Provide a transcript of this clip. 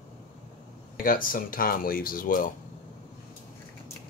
I got some thyme leaves as well.